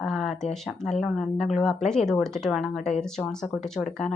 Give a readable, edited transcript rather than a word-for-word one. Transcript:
അത്യാവശ്യം നല്ലോണം തന്നെ ഗ്ലൂ അപ്ലൈ ചെയ്ത് കൊടുത്തിട്ട് വേണം കേട്ടോ ഈ ഒരു സ്റ്റോൺസൊക്കെ ഒട്ടിച്ച് കൊടുക്കാൻ.